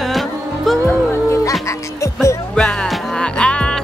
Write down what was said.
Right.